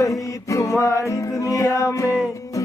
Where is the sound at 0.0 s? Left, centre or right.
Left.